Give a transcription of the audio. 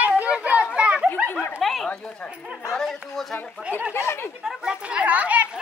हाँ, यो छ। अरे, ये तो वो छ ना।